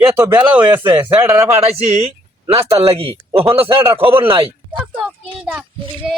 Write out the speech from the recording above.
এত বেলা হয়েছে, স্যারটারে পাঠাইছি নাস্তার লাগি, ওখানে স্যারটার খবর নাই। কোকিল ডাকে রে।